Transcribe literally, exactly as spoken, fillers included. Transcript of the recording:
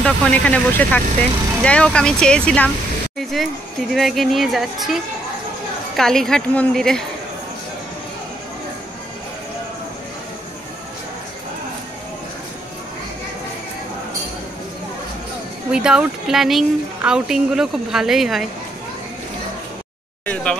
তখন এখানে বসে থাকতে। যাই হোক, আমি চেয়েছিলাম। এই যে দিদিভাইকে নিয়ে যাচ্ছি কালীঘাট মন্দিরে। উইদাউট প্ল্যানিং আউটিংগুলো খুব ভালোই হয়।